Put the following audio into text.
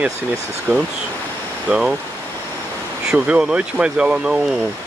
Assim nesses cantos. Então, choveu à noite, mas ela não.